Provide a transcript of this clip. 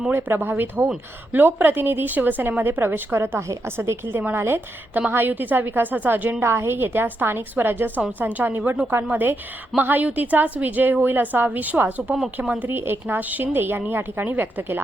मुळे प्रभावित होऊन लोकप्रतिनिधी शिवसेनेमध्ये प्रवेश करत आहे, असं देखील ते म्हणाले. तर महायुतीचा विकासाचा अजेंडा आहे. येत्या स्थानिक स्वराज्य संस्थांच्या निवडणुकांमध्ये महायुतीचाच विजय होईल, असा विश्वास उपमुख्यमंत्री एकनाथ शिंदे यांनी या ठिकाणी व्यक्त केला.